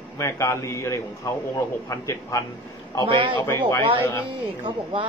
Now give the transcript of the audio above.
แม่กาลีอะไรของเขาองค์ละ6,000 7,000เอาไปไว้ เขาบอกว่า เขาบอกว่า